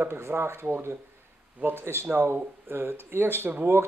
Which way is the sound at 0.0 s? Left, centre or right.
Right.